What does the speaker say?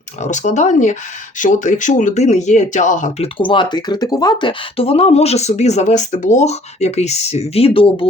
розкладанні, що от якщо у людини є тяга пліткувати і критикувати, то вона може собі завести блог, якийсь відеоблог.